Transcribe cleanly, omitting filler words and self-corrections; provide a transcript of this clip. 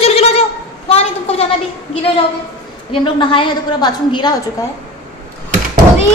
चलो चलो जाओ, वहाँ नहीं तुमको जाना भी, गीले हो जाओगे। अभी हम लोग नहाए हैं तो पूरा बाथरूम गीला हो चुका है।